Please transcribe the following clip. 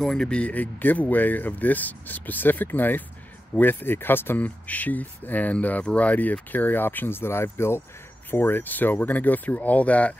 Going to be a giveaway of this specific knife with a custom sheath and a variety of carry options that I've built for it. So we're going to go through all that.